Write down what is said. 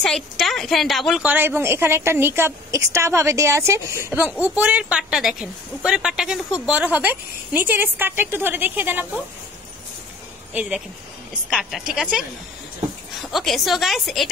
সাইডটা এখানে ডাবল করা এবং এখানে একটা নিকাব এক্সট্রা ভাবে দেওয়া আছে। এবং উপরের পাটটা দেখেন, উপরের পাটটা কিন্তু খুব বড় হবে। নিচের স্কার্টটা একটু ধরে দেখিয়ে দেন আপু। এই যে দেখেন স্কার্টটা, ঠিক আছে। ওকে, সো গাইস, এটা।